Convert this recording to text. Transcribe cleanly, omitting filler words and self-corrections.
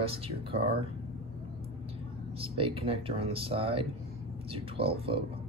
Rest your car. Spade connector on the side is your 12 volt.